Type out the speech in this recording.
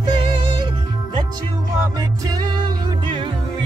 That you want me to do.